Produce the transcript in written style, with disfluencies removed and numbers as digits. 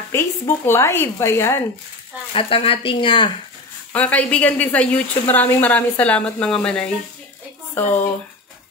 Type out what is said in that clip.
Facebook Live. Ayan. At ang ating mga kaibigan din sa YouTube. Maraming maraming salamat, mga manay. So,